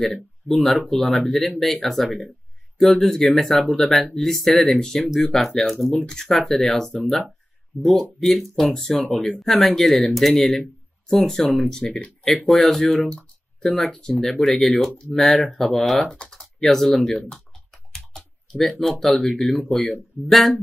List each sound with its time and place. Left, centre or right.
0.0 s speech: centre
8.2 s speech: centre; by 12.4 s left
12.4 s speech: centre
12.9 s a sound: centre
13.9 s speech: centre